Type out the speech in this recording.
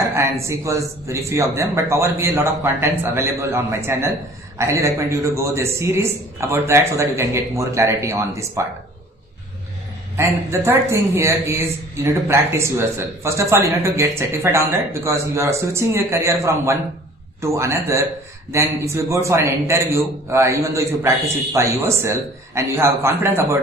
And SQL's very few of them, but Power BI, a lot of contents available on my channel. I highly recommend you to go this series about that so that you can get more clarity on this part. And the third thing here is you need to practice yourself. First of all, you need to get certified on that, because you are switching your career from one to another. Then if you go for an interview, even though if you practice it by yourself and you have confidence about